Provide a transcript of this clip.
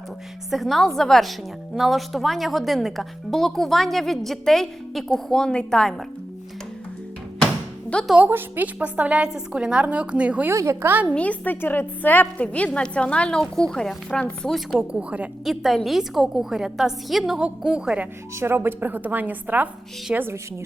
Сигнал завершення, налаштування годинника, блокування від дітей і кухонний таймер. До того ж, піч поставляється з кулінарною книгою, яка містить рецепти від національного кухаря, французького кухаря, італійського кухаря та східного кухаря, що робить приготування страв ще зручніше.